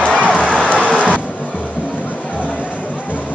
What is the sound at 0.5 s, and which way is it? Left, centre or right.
Run, left.